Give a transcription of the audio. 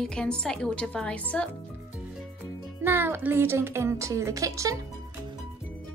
You can set your device up. Now leading into the kitchen.